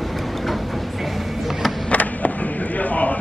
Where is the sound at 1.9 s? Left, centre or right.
Left.